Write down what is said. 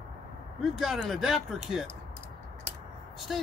We've got an adapter kit. Stay